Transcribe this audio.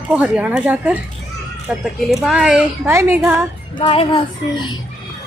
आपको हरियाणा जाकर। तब तक के लिए bye bye Megha. Bye मौसी।